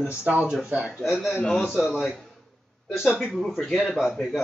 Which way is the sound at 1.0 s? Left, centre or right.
Centre.